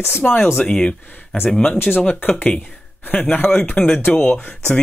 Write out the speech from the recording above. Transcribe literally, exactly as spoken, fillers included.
It smiles at you as it munches on a cookie. Now open the door to the